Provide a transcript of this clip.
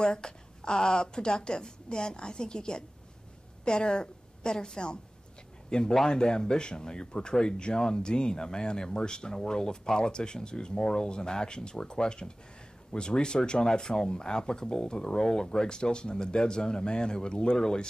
Work productive, then I think you get better film. In Blind Ambition, you portrayed John Dean, a man immersed in a world of politicians whose morals and actions were questioned. Was research on that film applicable to the role of Greg Stillson in The Dead Zone, a man who would literally